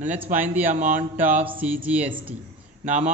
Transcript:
Now let's find the amount of CGST. Now